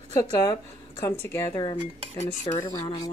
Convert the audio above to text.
cook up, come together. I'm going to stir it around. I don't